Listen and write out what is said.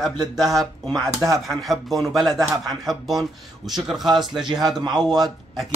قبل الذهب، ومع الذهب حنحبهم وبلا ذهب حنحبهم. وشكر خاص لجهاد معوض أكيد.